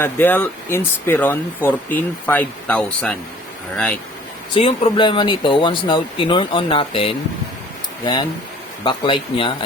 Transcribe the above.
Dell Inspiron 14 5000. Alright. So yung problema nito, once na tinurn on natin, yan, backlight niya.